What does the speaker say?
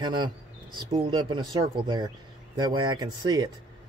Kind of spooled up in a circle there. That way I can see it.